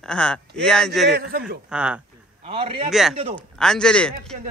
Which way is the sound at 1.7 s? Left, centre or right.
Centre.